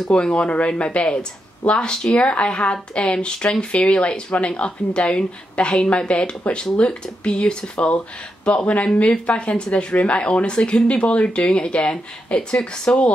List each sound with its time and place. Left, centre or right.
0.1 s speech: left